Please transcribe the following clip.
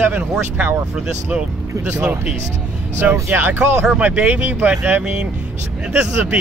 Horsepower for this little piece. So nice. Yeah, I call her my baby, but I mean, this is a beast.